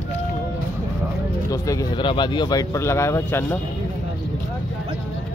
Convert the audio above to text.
दोस्तों की हैदराबादी और वाइट पर लगाया हुआ चांदना।